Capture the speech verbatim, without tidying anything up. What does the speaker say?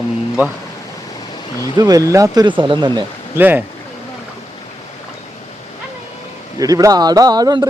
അമ്പ, ഇത് വല്ലാത്തൊരു സ്ഥലം തന്നെ അല്ലേ? എടി, ഇവിടെ ആട ആടുണ്ട്.